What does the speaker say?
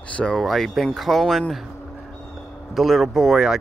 So I've been calling the little boy. I